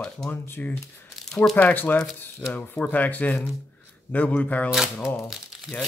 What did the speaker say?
What, 1, 2, 4 packs left. We're 4 packs in. No blue parallels at all yet.